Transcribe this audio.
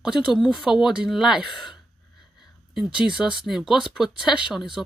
Continue to move forward in life. In Jesus' name. God's protection is